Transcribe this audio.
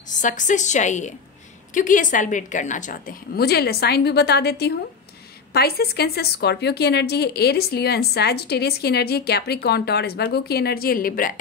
Success चाहिए, क्योंकि ये सेलिब्रेट करना चाहते हैं। मुझे साइन भी बता देती हूँ। पाइसेस, कैंसर, स्कॉर्पियो की एनर्जी है, Eris, Leo and Sagittarius की एनर्जी है, कैप्रिकॉर्न, टॉरस, वर्गो की एनर्जी है, लिब्रा,